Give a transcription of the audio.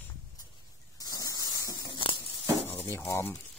เราก็มีหอม